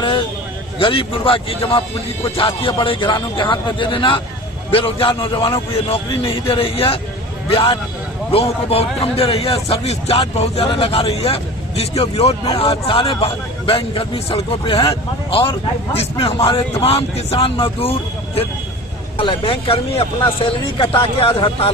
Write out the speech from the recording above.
गरीब गुरबा की जमा पूंजी को चाहती है बड़े घरानों के हाथ में दे देना। बेरोजगार नौजवानों को ये नौकरी नहीं दे रही है, ब्याज लोगों को बहुत कम दे रही है, सर्विस चार्ज बहुत ज्यादा लगा रही है, जिसके विरोध में आज सारे बैंक कर्मी सड़कों पे हैं और इसमें हमारे तमाम किसान मजदूर बैंक कर्मी अपना सैलरी कटा के आज हड़ताल।